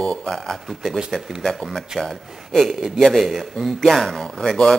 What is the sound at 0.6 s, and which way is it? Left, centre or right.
Speech, centre.